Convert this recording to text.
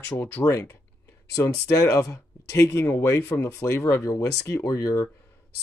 Actual drink. So instead of taking away from the flavor of your whiskey or your